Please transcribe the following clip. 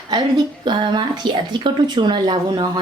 આયુર્વેદિકમાંથી આ ત્રિકટુ ચૂર્ણ લાવવું ન હોય.